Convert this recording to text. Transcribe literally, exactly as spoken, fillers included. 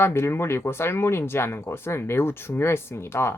밀물이고 쌀물인지 아는 것은 매우 중요했습니다.